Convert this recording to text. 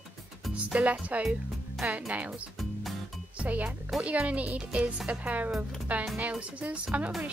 Stiletto nails. So yeah, what you're going to need is a pair of nail scissors. I'm not really